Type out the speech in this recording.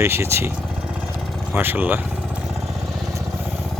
এসেছি মাশাআল্লাহ।